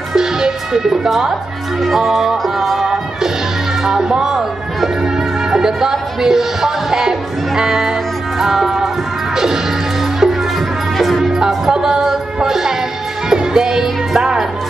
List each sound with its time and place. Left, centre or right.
0.1 s music: centre
3.8 s speech: centre
8.4 s music: centre
11.3 s music: centre